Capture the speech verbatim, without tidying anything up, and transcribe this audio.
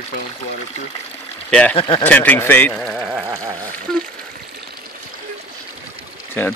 Your phone's waterproof. Yeah, tempting fate.